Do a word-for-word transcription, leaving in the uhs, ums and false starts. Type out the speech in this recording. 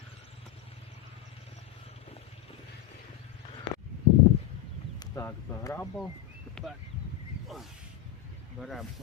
Так, заграбав. Тепер беремо.